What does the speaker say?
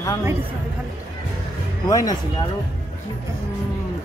হোৱাই নাছিলে আৰু।